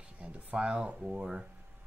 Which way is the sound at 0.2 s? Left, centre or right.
Right.